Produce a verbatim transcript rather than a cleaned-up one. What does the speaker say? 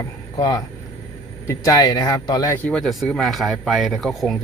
ก็ ติดใจนะครับ ตอนแรกคิดว่าจะซื้อมาขายไป แต่ก็คง